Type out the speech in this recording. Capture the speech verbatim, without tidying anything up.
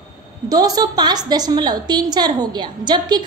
दो सौ पाँच दशमलव तीन चार हो गया, जबकि।